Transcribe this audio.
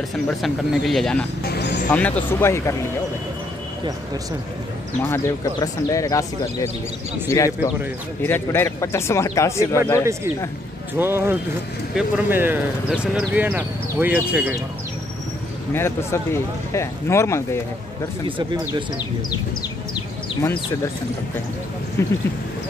दर्शन version करने के लिए जाना। हमने तो सुबह ही कर लिया हो भाई। क्या दर्शन? महादेव के प्रसन्न डायरेक्ट आशीर्वाद दे दिए। हीराज को डायरेक्ट 50 मार्क का आशीर्वाद। नोटिस की जो पेपर में दर्शन कर गए ना वही अच्छे गए। मेरे तो सभी है नॉर्मल गए हैं दर्शन, सभी में दर्शन किए थे, मन से दर्शन करते हैं।